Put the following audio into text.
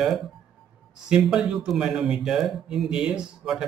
Simple U-tube manometer. In this, what